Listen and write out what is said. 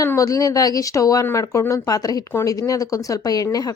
ನಾನು ಮೊದಲನೇದಾಗಿ stove on ಮಾಡ್ಕೊಂಡು ಒಂದು ಪಾತ್ರೆ ಇಟ್ಕೊಂಡಿದ್ದೀನಿ. ಅದಕ್ಕೊಂದು ಸ್ವಲ್ಪ ಎಣ್ಣೆ.